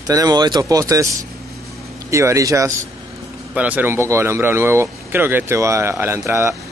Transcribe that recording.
Tenemos estos postes y varillas para hacer un poco de alambrado nuevo. Creo que este va a la entrada.